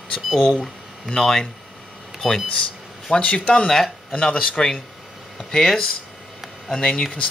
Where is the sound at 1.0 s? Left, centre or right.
Centre.